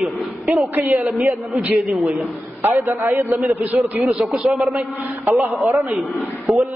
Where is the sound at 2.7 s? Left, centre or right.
Right.